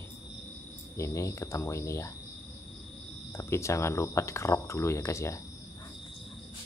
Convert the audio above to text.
Ini ketemu ini ya. Tapi jangan lupa dikerok dulu ya guys ya.